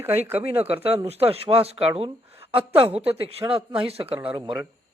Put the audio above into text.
काही कमी न करता नुसता श्वास काढून आत्ता होतं ते क्षणात नाहीसं करणारं मरण.